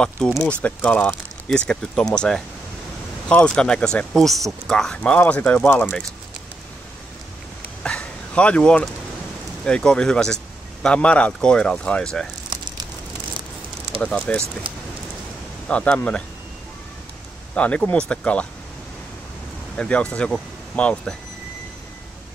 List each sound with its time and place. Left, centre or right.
0.5 s speech: centre
7.8 s bow-wow: centre
9.7 s speech: centre
14.0 s speech: centre
15.7 s speech: centre
17.6 s speech: centre
19.8 s speech: centre